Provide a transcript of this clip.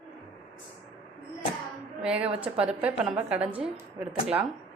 வேக வச்ச பருப்பை இப்போ நம்ம கடைஞ்சி எடுத்துக்கலாம்.